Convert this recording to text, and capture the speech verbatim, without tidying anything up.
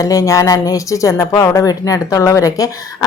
അല്ലേ? ഞാൻ അന്വേഷിച്ച് ചെന്നപ്പോൾ അവിടെ വീട്ടിനടുത്തുള്ളവരൊക്കെ.